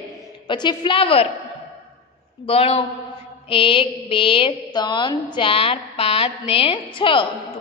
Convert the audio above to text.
પછી ફ્લાવર ગણો, 1, 2, 3, 4, 5 ને 6.